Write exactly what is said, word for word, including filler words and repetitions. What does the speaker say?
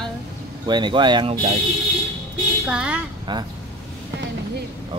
Que này có ai ăn không trời? Có. Hả?